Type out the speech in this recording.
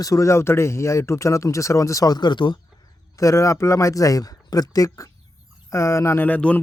सूरज आवताडे या YouTube channel तुमच्या सर्वांचं स्वागत करतो. तर आपल्याला माहीतच आहे, प्रत्येक नाण्याला दोन.